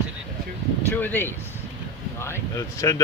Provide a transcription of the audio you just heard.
Two of these, right? And it's $10.